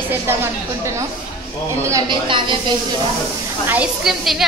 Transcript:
చేద్దాం అనుకుంటున్నాం, ఎందుకంటే కావ్య patient ice cream తిని.